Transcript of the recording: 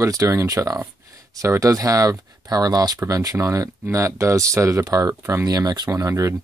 What it's doing and shut off. So it does have power loss prevention on it, and that does set it apart from the MX100.